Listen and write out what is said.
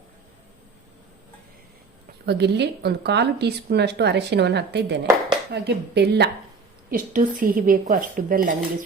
ಇವಾಗ ಇಲ್ಲಿ ಒಂದು 1/4 ಟೀ ಸ್ಪೂನಷ್ಟು ಅರಶಿನವನ್ನು ಹಾಕ್ತಾ ಇದ್ದೇನೆ. ಹಾಗೆ ಬೆಲ್ಲ, ಎಷ್ಟು ಸಿಹಿ ಬೇಕೋ ಅಷ್ಟು ಬೆಲ್ಲ, ನಿಮಗೆ.